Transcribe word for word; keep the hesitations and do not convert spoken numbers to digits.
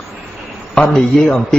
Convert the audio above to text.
អត់និយាយអំពី